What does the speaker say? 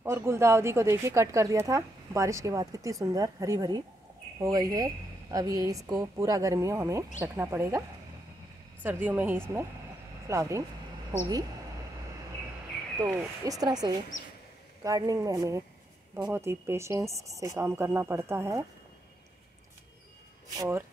और गुलदाउदी को देखिए कट कर दिया था, बारिश के बाद कितनी सुंदर हरी भरी हो गई है। अब ये इसको पूरा गर्मियों हमें रखना पड़ेगा, सर्दियों में ही इसमें फ्लावरिंग होगी। तो इस तरह से गार्डनिंग में हमें बहुत ही पेशेंस से काम करना पड़ता है और।